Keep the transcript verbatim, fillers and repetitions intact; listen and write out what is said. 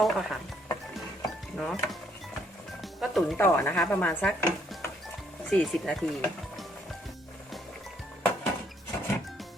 อะค่ะ เนาะ ก็ตุ๋นต่อนะคะ ประมาณสัก สี่สิบ นาที